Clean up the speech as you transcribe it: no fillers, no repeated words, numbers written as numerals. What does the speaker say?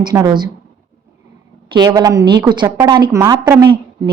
రోజు. కేవలం నీకు చెప్పడానికి మాత్రమే.